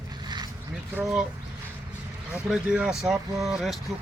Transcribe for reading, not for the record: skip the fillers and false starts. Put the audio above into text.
મિત્રો, આપણે જે આ સાપ રેસ્ક્યુ.